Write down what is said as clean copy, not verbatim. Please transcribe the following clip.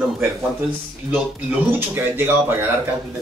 Una mujer, ¿cuánto es lo mucho que ha llegado a pagar Arcángel?